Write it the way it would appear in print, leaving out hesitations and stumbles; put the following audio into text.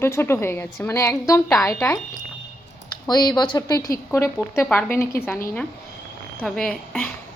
ছোট হয়ে গেছে, মানে একদম টায় টায়। ওই এই বছরটাই ঠিক করে পড়তে পারবে নাকি জানি না, তবে।